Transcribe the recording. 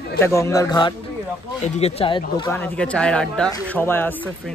এটা গঙ্গার ঘাট, এদিকে চায়ের দোকান, এদিকে চায়ের আড্ডা, সবাই আসছে।